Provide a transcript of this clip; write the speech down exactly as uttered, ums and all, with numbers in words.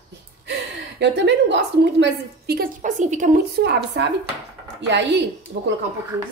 Eu também não gosto muito, mas fica tipo assim, fica muito suave, sabe? E aí, vou colocar um pouquinho de